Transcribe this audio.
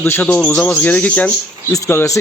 Dışa doğru uzaması gerekirken üst gagası.